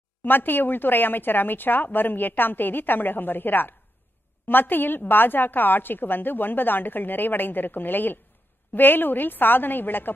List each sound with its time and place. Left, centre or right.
0.2 s a woman's voice: left